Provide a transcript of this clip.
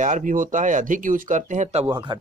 भी होता है, अधिक यूज करते हैं तब वह घटता।